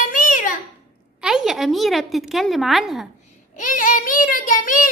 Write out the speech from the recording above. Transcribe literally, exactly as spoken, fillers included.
أميرة. أي أميرة بتتكلم عنها؟ الأميرة جميلة.